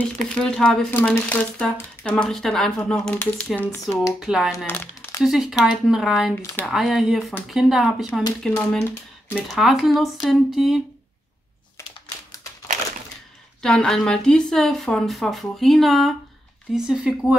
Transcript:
Ich befüllt habe für meine Schwester. Da mache ich dann einfach noch ein bisschen so kleine Süßigkeiten rein. Diese Eier hier von Kinder habe ich mal mitgenommen. Mit Haselnuss sind die. Dann einmal diese von Favorina. Diese Figur.